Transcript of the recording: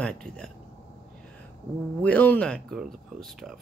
Not do that. Will not go to the post office.